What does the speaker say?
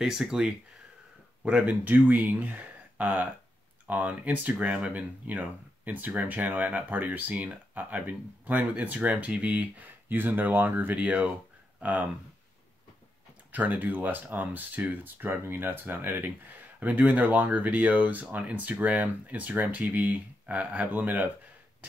Basically, what I've been doing on Instagram, I've been, you know, Instagram channel at notpartofyourscene. I've been playing with Instagram TV, using their longer video, trying to do the less ums too. That's driving me nuts without editing. I've been doing their longer videos on Instagram, Instagram TV. I have a limit of